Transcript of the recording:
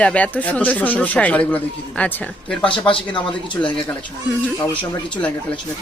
যাবে এত সুন্দর সুন্দর শাড়িগুলো দেখিয়ে দিব। আচ্ছা, এর পাশাপাশি কিন্তু আমাদের কিছু লেহেঙ্গা কালেকশন আছে, অবশ্যই আমরা কিছু লেহেঙ্গা কালেকশন।